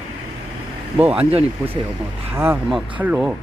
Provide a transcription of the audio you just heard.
뭐 완전히 보세요. 뭐 다 뭐 칼로.